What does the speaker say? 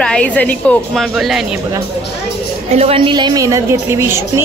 Fries आणि कोक मागवलं. आणि हे बघा, हे लोकांनी लई मेहनत घेतली विष्णूनी.